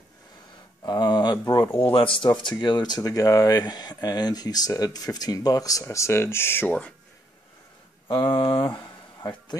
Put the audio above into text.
I brought all that stuff together to the guy, and he said 15 bucks. I said sure. I think.